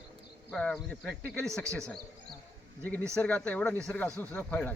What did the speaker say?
म्हणजे practically success आहे, जे की निसर्गाचा एवढा निसर्ग असून सुद्धा फळ लागलं.